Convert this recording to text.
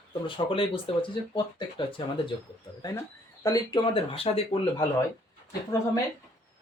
তোমরা সকলেই বুঝতে পারছি যে প্রত্যেকটা হচ্ছে আমাদের যোগ করতে হবে, তাই না? তাহলে একটু আমাদের ভাষা দিয়ে করলে ভালো হয় যে প্রথমে